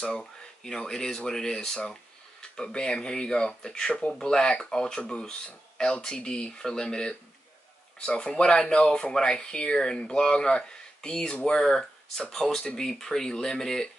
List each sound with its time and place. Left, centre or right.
0.2 s speech: centre